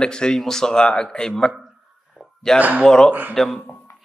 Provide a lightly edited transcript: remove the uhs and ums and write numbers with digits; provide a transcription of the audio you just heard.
Ak Serigne Moustapha ak ay mag jaar Mboro dem.